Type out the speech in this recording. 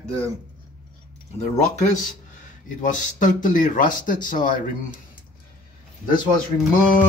The rockers, it was totally rusted, so this was removed.